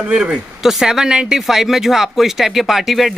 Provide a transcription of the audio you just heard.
रुपए। तो 795 में जो है आपको इस टाइप के पार्टी वेयर।